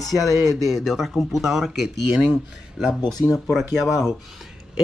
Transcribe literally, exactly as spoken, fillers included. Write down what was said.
De, de, de otras computadoras que tienen las bocinas por aquí abajo.